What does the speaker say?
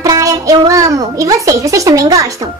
Praia, eu amo. E vocês? Vocês também gostam?